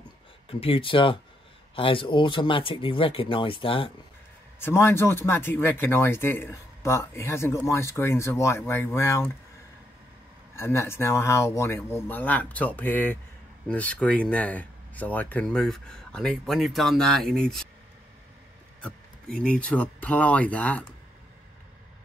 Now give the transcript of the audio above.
Computer has automatically recognised that. So mine's automatically recognised it, but it hasn't got my screens the right way round. And that's now how I want it. I want my laptop here and the screen there, so I can move. When you've done that, you need to apply that.